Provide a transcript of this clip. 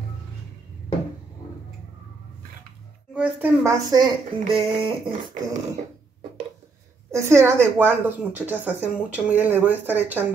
Tengo este envase de ese era de Waldos, muchachas, hace mucho. Miren, le voy a estar echando.